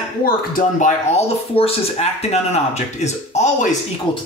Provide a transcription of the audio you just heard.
Work done by all the forces acting on an object is always equal to